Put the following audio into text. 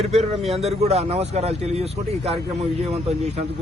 పేరు మీ అందరికీ కూడా నమస్కారాలు తెలియజేసుకుంటూ ఈ కార్యక్రమం విజయవంతం చేసినందుకు.